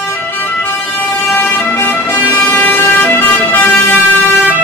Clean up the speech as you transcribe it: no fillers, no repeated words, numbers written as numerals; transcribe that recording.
(no speech)